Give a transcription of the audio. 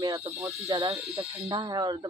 मेरा तो बहुत ही ज़्यादा इधर ठंडा है और एकदम।